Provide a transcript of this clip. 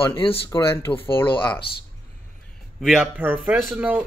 On Instagram to follow us. We are professional.